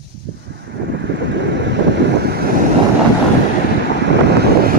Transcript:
(no speech)